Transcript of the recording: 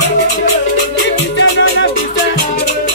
Mbaise nọ na Mbaise.